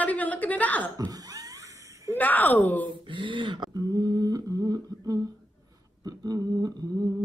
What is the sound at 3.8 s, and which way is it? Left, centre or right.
Humming, right.